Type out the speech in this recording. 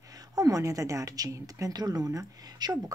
O monedă de argint pentru lună și o bucată.